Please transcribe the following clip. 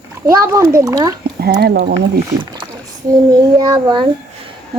লবণ দিন না? হ্যাঁ, লবণও দিছি। চিনি, লবণ।